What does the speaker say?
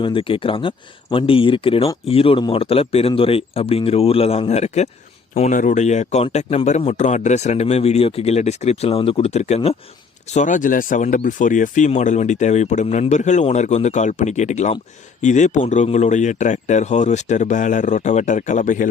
வந்து கேட்குறாங்க. வண்டி இருக்கிற இடம் ஈரோடு மாவட்டத்தில் பெருந்துறை அப்படிங்கிற ஊரில் தாங்க இருக்குது. ஓனருடைய கான்டாக்ட் நம்பர் மற்றும் அட்ரஸ் ரெண்டுமே வீடியோக்கு கீழே டிஸ்கிரிப்ஷனில் வந்து கொடுத்துருக்காங்க. ஸ்வராஜில் 744 FE model வண்டி தேவைப்படும் நண்பர்கள் ஓனருக்கு வந்து கால் பண்ணி கேட்டுக்கலாம். இதே போன்று உங்களுடைய tractor, harvester, baler, rotavator, கலப்பைகள்,